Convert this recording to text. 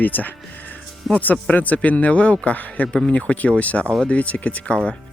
Дивіться. Ну, це, в принципі, не вилка, як би мені хотілося, але дивіться, яке цікаве.